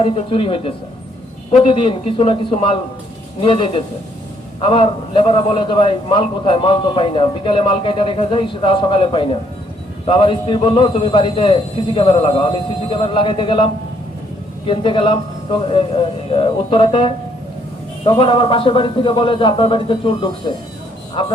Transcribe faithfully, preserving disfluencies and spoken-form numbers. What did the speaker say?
বাড়িতে চুরি হইতেছে, প্রতিদিন কিছু না কিছু মাল নিয়ে যেতেছে। আমার লেবাররা বলে যে ভাই মাল কোথায়, মাল তো পাই না, বিকালে মাল কেটে রেখে যাই, সেটা সকালে পাই না। তো আমার স্ত্রী বললো তুমি বাড়িতে সিসি ক্যামেরা লাগাও। আমি সিসি ক্যামেরা লাগাইতে গেলাম, কিনতে গেলাম তো উত্তরাতে। তখন আমার পাশের বাড়ি থেকে বলে যে আপনার বাড়িতে চোর ঢুকছে। আপনার।